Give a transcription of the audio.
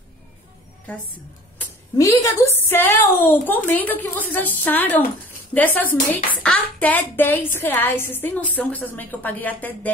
Tá assim. Miga do céu! Comenta o que vocês acharam dessas makes até R$ 10. Vocês têm noção que essas makes eu paguei até